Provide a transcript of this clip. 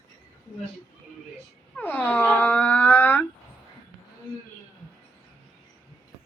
Aww.